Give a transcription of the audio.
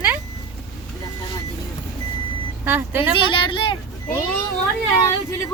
Ne? Bir dakika hemen geliyorum. Heh, dene Teyze bak. ilerle. Oo var ya telefon.